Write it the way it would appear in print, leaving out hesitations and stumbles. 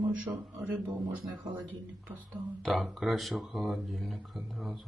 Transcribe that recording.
Думаю, що рибу можна і в холодильник поставити. Так, краще в холодильник одразу.